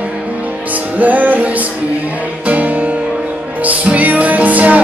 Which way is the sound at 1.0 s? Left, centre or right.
Right.